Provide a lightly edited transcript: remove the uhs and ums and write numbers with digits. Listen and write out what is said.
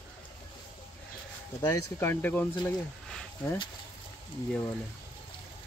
पता है इसके कांटे कौन से लगे हैं? ये वाले।